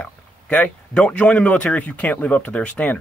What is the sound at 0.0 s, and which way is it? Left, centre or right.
Speech, centre.